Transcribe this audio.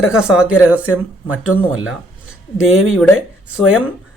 സാധ്യ രഹസ്യം മറ്റൊന്നുമല്ല, ദേവിയുടെ സ്വയം